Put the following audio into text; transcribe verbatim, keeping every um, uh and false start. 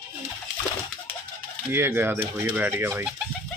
ये गया देखो, ये बैठ गया भाई।